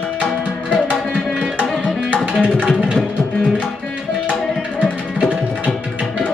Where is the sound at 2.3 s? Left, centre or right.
Right.